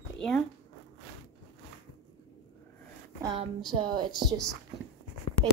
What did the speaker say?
But yeah. So it's just